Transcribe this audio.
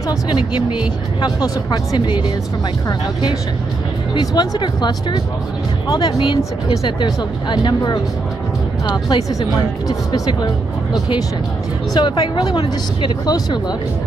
It's also going to give me how close a proximity it is from my current location. These ones that are clustered, all that means is that there's a number of places in one particular location. So if I really want to just get a closer look,